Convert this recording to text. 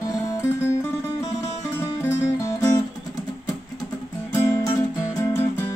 (no speech)